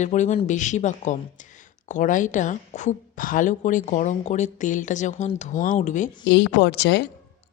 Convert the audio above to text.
পরিমাণ বেশি বা কম। কড়াইটা খুব ভালো করে গরম করে তেলটা যখন ধোঁয়া উঠবে, এই পর্যায়ে।